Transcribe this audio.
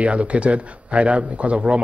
Allocated either because of raw